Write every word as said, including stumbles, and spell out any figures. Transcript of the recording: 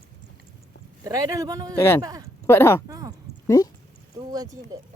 Terai dah lubang tu. Kan? Cepat dah. Ha. Ni? Tu haji.